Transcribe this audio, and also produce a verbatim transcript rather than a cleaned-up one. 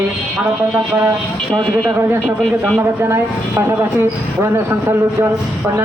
মানববন্ধন করা সহযোগিতা করেছেন, সকলকে ধন্যবাদ জানাই। পাশাপাশি গোয়েন্দা সংস্থার লোকজন, অন্যান্য।